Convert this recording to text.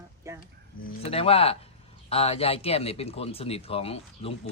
จ้ะ แสดงว่า ยายแก้มเนี่ยเป็นคนสนิทของหลวงปู่